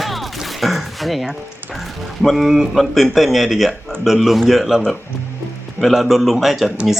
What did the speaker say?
อันนี้อย่างเงี้ย มันตื่นเต้นไงดิอะโดนลุมเยอะแล้วแบบ เวลาโดนลุมไอ้จะมี